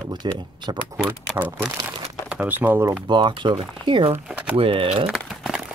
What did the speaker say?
With a separate cord, power cord. I have a small little box over here with